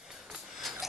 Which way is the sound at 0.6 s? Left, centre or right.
Centre.